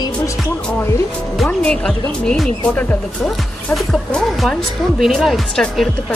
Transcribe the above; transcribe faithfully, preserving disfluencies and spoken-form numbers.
Table spoon oil, one egg, அதுதான் main important அதுக்கு. அதுக்கப்புறம் one spoon vanilla extract எடுத்து.